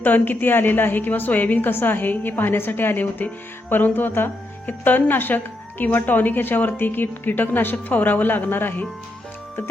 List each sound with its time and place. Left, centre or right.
0.0 s speech: left
3.7 s music: left
4.6 s speech: left